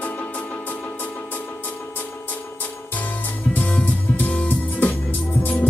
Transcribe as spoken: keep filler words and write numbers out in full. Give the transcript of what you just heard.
(no speech)